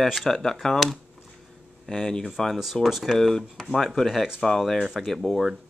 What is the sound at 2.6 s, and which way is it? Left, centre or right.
Speech, centre.